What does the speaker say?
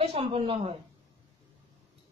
সম্পন্ন হয়।